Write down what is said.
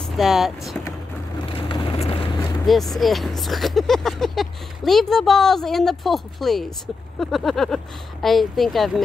That this is. Leave the balls in the pool, please. I think I've